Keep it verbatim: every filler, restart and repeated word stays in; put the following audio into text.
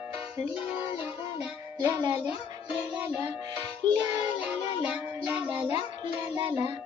Ля-ля-ля-ля, ля-ля-ля, ля-ля-ля, ля-ля-ля-ля, ля-ля-ля, ля-ля-ля.